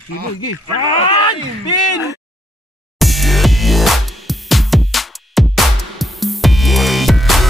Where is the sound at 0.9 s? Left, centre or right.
Centre.